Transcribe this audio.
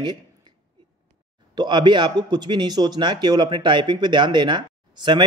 तो अभी आपको कुछ भी नहीं सोचना, केवल अपने टाइपिंग पे ध्यान देना। समय।